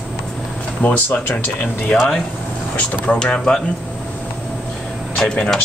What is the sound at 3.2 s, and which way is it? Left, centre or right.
Speech, centre.